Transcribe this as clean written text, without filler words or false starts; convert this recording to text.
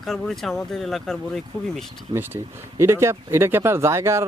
এলাকার বড়ই চেয়ে আমাদের এলাকার বড়ই খুবই মিষ্টি। মিষ্টি। এটা কি আপনার জায়গার?